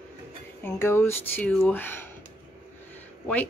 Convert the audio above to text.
And goes to white.